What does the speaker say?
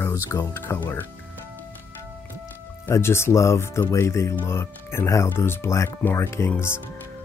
Rose gold color. I just love the way they look and how those black markings